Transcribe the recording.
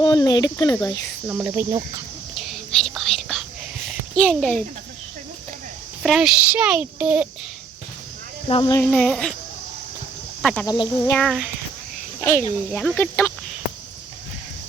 ഒന്ന് എടുക്കണ ഗൈസ്, നമ്മൾ പോയി നോക്കാം. വരിക വരിക. എന്റെ ഫ്രഷായിട്ട് നമ്മളിന് പടവലങ്ങ എല്ലാം കിട്ടും.